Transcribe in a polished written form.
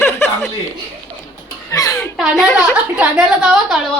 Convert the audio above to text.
चांगली आहे. ठाण्याला जावा काढवा.